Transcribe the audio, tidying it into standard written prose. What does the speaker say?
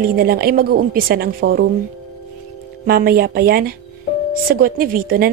Na lang ay mag-uumpisa ang forum. Mamaya pa yan, sagot ni Vito na.